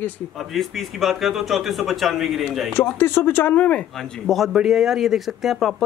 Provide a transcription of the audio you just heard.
इसकी। अब इस पीस की बात करें तो 3495 की रेंज आएगी। 3495 में? हाँ जी। बहुत बढ़िया यार, ये देख सकते हैं प्रॉपर।